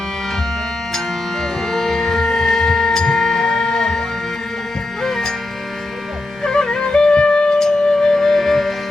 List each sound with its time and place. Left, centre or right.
0.9 s music: centre
5.0 s music: centre
6.4 s music: centre